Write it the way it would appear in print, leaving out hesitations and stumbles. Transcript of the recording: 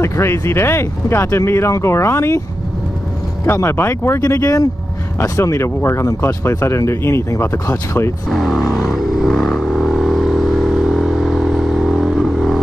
A crazy day. Got to meet Uncle Ronnie. Got my bike working again. I still need to work on them clutch plates. I didn't do anything about the clutch plates.